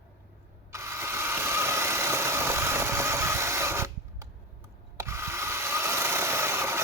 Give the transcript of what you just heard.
(no speech)